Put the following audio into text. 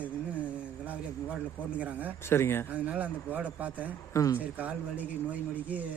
இதுன்னு விலாவரியாக போர்டில் போட்டுக்கிறாங்க. சரிங்க. அதனால அந்த போர்டை பார்த்தேன். சரி, கால் வலிக்கு நோய் நொடிக்கு.